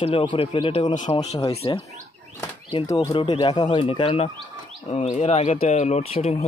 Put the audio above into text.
আসলে ওপরে প্লেটে কোনো সমস্যা হয়েছে, কিন্তু ওপরে উঠে দেখা হয়নি, কেননা এর আগে তো লোডশেডিং।